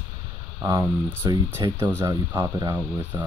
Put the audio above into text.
So you take those out, you pop it out with